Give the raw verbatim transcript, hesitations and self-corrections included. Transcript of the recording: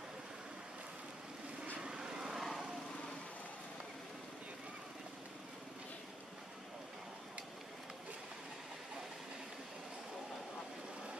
(no speech)